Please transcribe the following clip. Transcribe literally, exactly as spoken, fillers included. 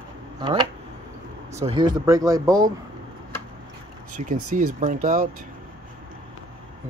All right, so here's the brake light bulb. As you can see, it's burnt out.